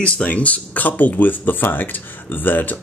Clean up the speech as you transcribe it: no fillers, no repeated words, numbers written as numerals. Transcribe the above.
These things, coupled with the fact that